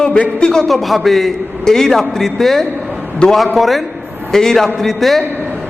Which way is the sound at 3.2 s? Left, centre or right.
Centre.